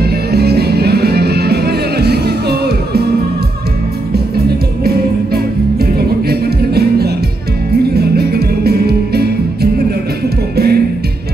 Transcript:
Và bây giờ là diễn viên tôi. Nhìn vào mắt em anh thấy mát lạnh, cứ như là nước gần đầu mùa. Chúng mình đều đã không còn bé.